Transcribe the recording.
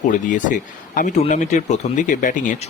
করে দিয়েছে। আমি টুর্নামেন্টের প্রথম দিকে ব্যাটিংয়ে